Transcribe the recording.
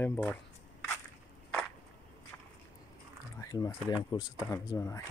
Ham bor. Akilmasini ham ko'rsatamiz mana.